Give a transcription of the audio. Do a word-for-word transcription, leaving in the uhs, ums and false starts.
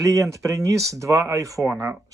Клієнт приніс два айфона.